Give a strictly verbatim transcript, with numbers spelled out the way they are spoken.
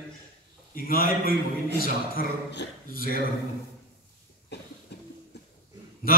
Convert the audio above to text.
I ngai poi mo in iza thar zel ang.